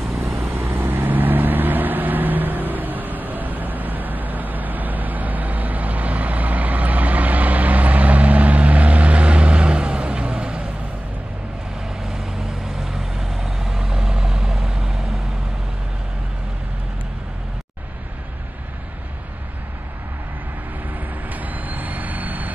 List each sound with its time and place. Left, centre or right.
0.2 s vehicle: right
12.1 s vehicle: centre
21.3 s vehicle: right